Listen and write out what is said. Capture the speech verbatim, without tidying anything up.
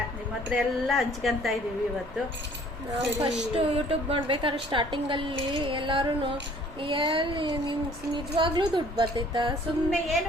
ನಿಮ್ಮ ಹತ್ರ ಎಲ್ಲ ಹಂಚ್ಕೊಂತ ಇದೀವಿ ಇವತ್ತು. ನಾವು ಫಸ್ಟ್ ಯೂಟ್ಯೂಬ್ ಮಾಡ್ಬೇಕಾದ್ರೆ ಸ್ಟಾರ್ಟಿಂಗ್ ಅಲ್ಲಿ ಎಲ್ಲಾರು ಏನ್ ನಿನ್ ನಿಜವಾಗ್ಲೂ ದುಡ್ಡು ಬರ್ತೈತಾ ಸುಮ್ಮನೆ? ಸುಮ್ಮನೆ ಏನು.